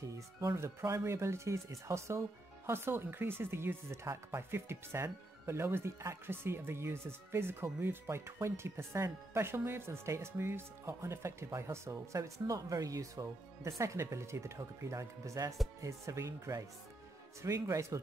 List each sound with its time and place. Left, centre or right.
0.1 s speech: right